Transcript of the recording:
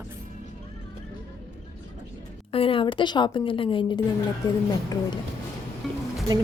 അങ്ങനെ അവിടുത്തെ ഷോപ്പിംഗ് എല്ലാം കഴിഞ്ഞിട്ട് ഞങ്ങൾ എത്തിയത് മെട്രോയിൽ. അല്ലെങ്കിൽ.